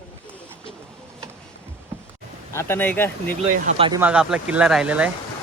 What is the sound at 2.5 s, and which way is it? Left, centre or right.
Speech, centre.